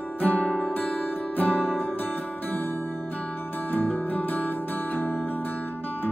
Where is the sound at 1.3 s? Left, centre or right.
Left.